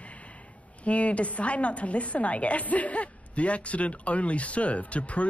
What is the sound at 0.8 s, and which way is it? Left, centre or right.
A woman's voice, left.